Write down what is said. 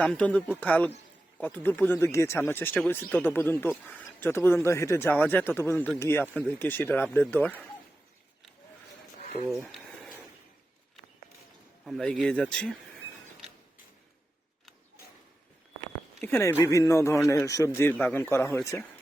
রামচন্দ্রপুর খাল কত দূর পর্যন্ত গিয়েছে আমরা চেষ্টা করেছি তত পর্যন্ত, যত পর্যন্ত হেঁটে যাওয়া যায় তত পর্যন্ত গিয়ে আপনাদেরকে সেটার আপডেট দেওয়ার। তো আমরা এগিয়ে যাচ্ছি। এখানে বিভিন্ন ধরনের সবজির বাগান করা হয়েছে।